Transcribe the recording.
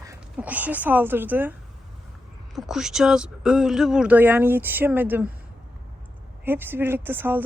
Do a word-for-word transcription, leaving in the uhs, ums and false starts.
Bu kuşa saldırdı. Bu kuşcağız öldü burada, yani yetişemedim. Hepsi birlikte saldırdı.